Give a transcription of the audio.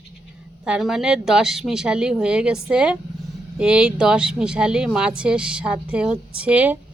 তার মানে 10 মিশালি হয়ে গেছে। এই 10 মিশালি মাছের সাথে হচ্ছে।